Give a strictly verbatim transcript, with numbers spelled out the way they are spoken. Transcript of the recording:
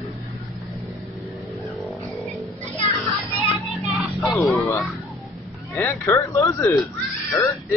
Oh, and Kurt loses. Kurt.